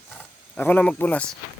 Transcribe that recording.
Ako na magpunas.